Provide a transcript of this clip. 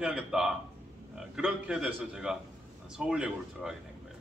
해야겠다. 그렇게 돼서 제가 서울예고를 들어가게 된 거예요.